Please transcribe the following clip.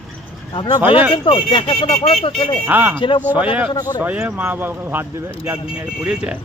আপনারা ভালো আছেন তো? দেখাশোনা করে তো ছেলে? হ্যাঁ। ছেলে বৌমা দেখাশোনা করে? সয়ে মা বাবাকে ভাত দেবে, যা দুনিয়ায় পড়েছে।